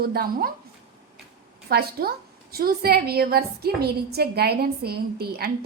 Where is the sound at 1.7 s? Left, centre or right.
Right.